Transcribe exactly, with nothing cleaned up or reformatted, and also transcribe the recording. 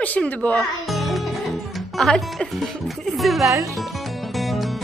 Şimdi bu? Hayır. Alp izin ver.